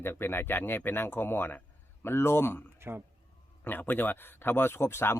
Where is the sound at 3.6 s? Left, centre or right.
Left.